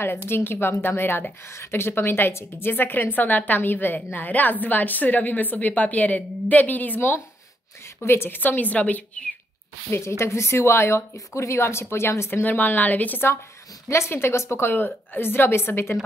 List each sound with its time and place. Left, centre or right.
0.3 s a woman's voice: left
7.0 s a woman's voice: left
9.8 s a woman's voice: left
12.4 s a woman's voice: left
13.8 s a woman's voice: left
14.7 s a woman's voice: left